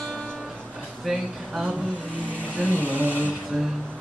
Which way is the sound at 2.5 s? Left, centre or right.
Right.